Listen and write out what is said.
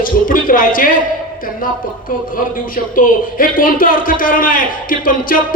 झोपडीत राहायचे त्यांना पक्क घर देऊ शकतो. हे कोणतं अर्थकारण आहे की 75